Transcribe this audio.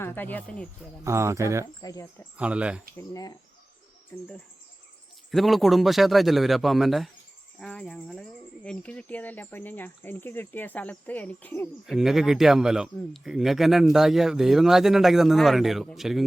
കരിയാത്തനെ ഇരുത്തിയതാണ്. കരിയാത്തൻ. ആണല്ലേ? പിന്നെ എന്ത്? ഇതിപ്പോൾ നിങ്ങൾ കുടുംബക്ഷേത്രമായിട്ടല്ലേ വരിക അപ്പോൾ അമ്മേന്റെ? ഞങ്ങൾ എനിക്ക് കിട്ടിയതല്ല, പിന്നെ ഞാൻ എനിക്ക് കിട്ടിയ സ്ഥലത്ത് എനിക്ക് നിങ്ങൾക്ക് കിട്ടിയ അമ്പലം നിങ്ങൾക്ക് തന്നെ ഉണ്ടാക്കിയ ദൈവങ്ങളായിട്ട് തന്നെ ഉണ്ടാക്കി തന്നെന്ന് പറയേണ്ടി വരും ശരിക്കും.